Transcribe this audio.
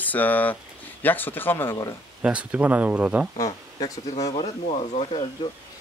Як сотиқ ҳам намебарад. Як сотиқ намебарад, а? Як сотиқ намебарад. Мо аз аллакай аз инҷо.